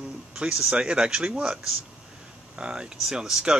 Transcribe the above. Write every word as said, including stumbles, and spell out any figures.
Pleased to say it actually works. Uh, you can see on the scope.